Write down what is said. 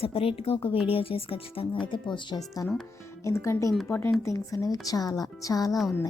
సపరేట్గా ఒక వీడియో చేసి ఖచ్చితంగా అయితే పోస్ట్ చేస్తాను. ఎందుకంటే ఇంపార్టెంట్ థింగ్స్ అనేవి చాలా చాలా ఉన్నాయి.